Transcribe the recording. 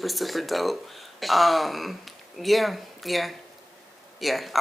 Super dope. Yeah.